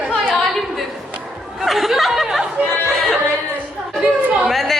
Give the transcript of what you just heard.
Hayalimdir. Kapatıyorlar ya. Ben de.